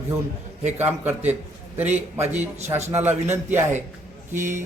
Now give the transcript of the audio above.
घेऊन हे काम करते. तरी माझी शासनाला विनंती आहे की.